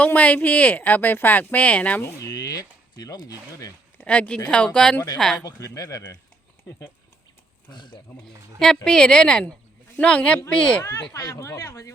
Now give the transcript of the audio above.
ลงไหมพี่ เอาไปฝากแม่นะ ลงอีกสีลงอีกอยู่นี่ เออกินข้าวก่อนค่ะ บ่ขึ้นได้เลย แฮปปี้ได้นั่นน้องแฮปปี้ ป่าเมื่อแล้ว